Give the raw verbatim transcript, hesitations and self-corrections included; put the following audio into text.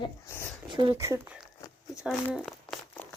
Şöyle küp. Bir tane.